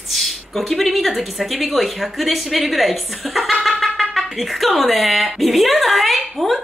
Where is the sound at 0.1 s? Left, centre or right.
Centre.